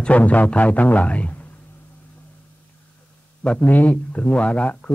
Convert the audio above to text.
ชนชาวไทยทั้งหลาย บัดนี้ถึงวาระ